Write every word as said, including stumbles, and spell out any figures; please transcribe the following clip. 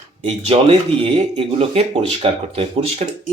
এই জলে দিয়ে এগুলোকে পরিষ্কার করতে হবে। পরিষ্কার।